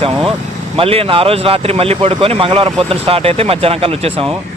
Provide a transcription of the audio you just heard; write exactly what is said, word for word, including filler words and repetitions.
మళ్ళీ ఆ రోజు రాత్రి మళ్ళీ పడుకొని మంగళవారం పొద్దున్న స్టార్ట్ అయితే మధ్యాహ్నం కల్లా వచ్చేసాము.